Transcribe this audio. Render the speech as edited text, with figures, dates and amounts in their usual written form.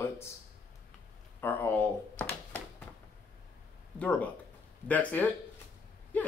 Are all Durabuck. That's it? Yeah,